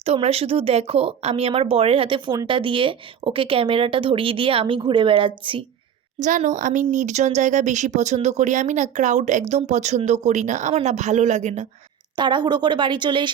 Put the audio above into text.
তোমরা শুধু দেখো, আমি আমার বরের হাতে ফোনটা দিয়ে ওকে ক্যামেরাটা ধরিয়ে দিয়ে আমি ঘুরে বেড়াচ্ছি। জানো, আমি নির্জন জায়গা বেশি পছন্দ করি, আমি না ক্রাউড একদম পছন্দ করি না, আমার না ভালো লাগে না। তাড়াহুড়ো করে বাড়ি চলে এসে।